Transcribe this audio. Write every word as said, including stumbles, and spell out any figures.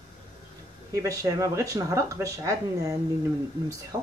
هي باش ما بغيتش نهرق باش عاد نمسحو.